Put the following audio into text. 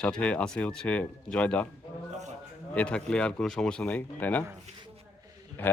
সাথে আছে হচ্ছে জয়দা, এ থাকলে আর কোনো সমস্যা নাই, তাই না? হ্যাঁ।